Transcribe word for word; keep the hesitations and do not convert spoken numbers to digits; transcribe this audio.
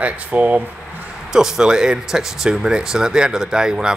X form. Just fill it in, takes you two minutes, and at the end of the day, when I've